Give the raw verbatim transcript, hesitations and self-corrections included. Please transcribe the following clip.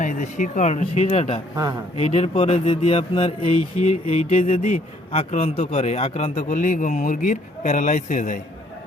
এই যে শিকড় শিরাটা, হ্যাঁ হ্যাঁ এইটার পরে যদি আপনার এই শি- এইটাই যদি আক্রান্ত করে, আক্রান্ত করলেই মুরগির প্যারালাইজ হয়ে যায়।